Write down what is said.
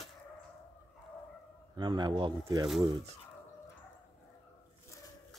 And I'm not walking through that woods.